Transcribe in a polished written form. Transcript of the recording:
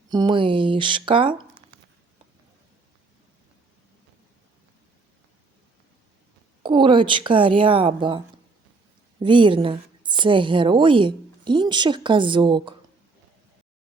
Мишка. Курочка ряба. Вірно, це герої інших казок.